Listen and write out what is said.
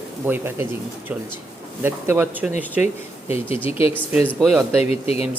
বই প্যাকেজিং চলছে, দেখতে পাচ্ছ নিশ্চয়ই। এই যে জিকে এক্সপ্রেস বই, অধ্যায়ভিত্তিক।